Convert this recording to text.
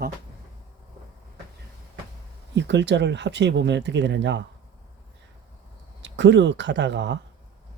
이 글자를 합쳐해 보면 어떻게 되느냐? 걸어가다가.